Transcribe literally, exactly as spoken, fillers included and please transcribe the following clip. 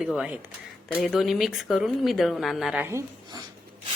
गहू आहेत. तर हे दोन्ही मिक्स करून मी दळून आणणार आहे.